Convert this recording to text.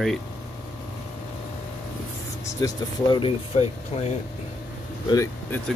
It's just a floating fake plant, but it's a